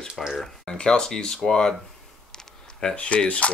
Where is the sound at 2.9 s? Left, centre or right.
Left.